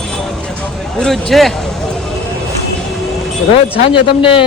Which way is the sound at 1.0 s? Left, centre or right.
Centre.